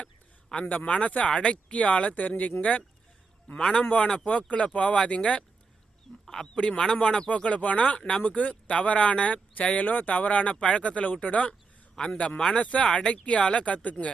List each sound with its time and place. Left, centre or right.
0.5 s speech: left
7.3 s speech: left